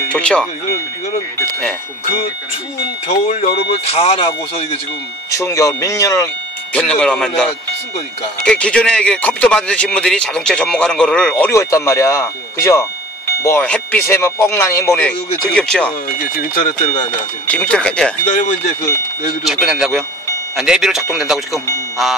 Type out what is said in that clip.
좋죠? 이거는 네. 그 추운 겨울 여름을 다 나고서 이거 지금 추운 겨울 몇 년을 견딘 거란 말입니다. 쓴 거니까. 그 기존에 이게 컴퓨터 만드신 분들이 자동차 접목하는 거를 어려워했단 말이야. 그죠? 뭐 햇빛에 뭐 뻥나니 뭐니 그게 없죠. 이게 지금 인터넷 들어가냐 지금. 지금 인터넷, 예. 기다리면 이제 그 내비로 작동된다고요? 아, 내비로 작동된다고 지금? 아.